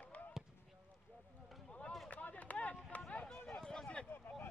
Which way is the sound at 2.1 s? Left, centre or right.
Left.